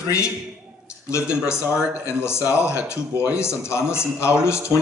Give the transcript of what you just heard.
Lived in Brassard and LaSalle, had two boys, Antanas and Paulus.